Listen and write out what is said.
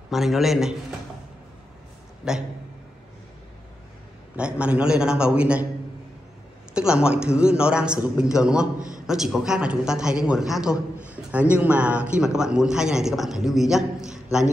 Màn hình nó lên này. Đây. Đấy, màn hình nó lên, nó đang vào Win đây. Tức là mọi thứ nó đang sử dụng bình thường đúng không? Nó chỉ có khác là chúng ta thay cái nguồn khác thôi. Nhưng mà khi mà các bạn muốn thay như này thì các bạn phải lưu ý nhé. Là những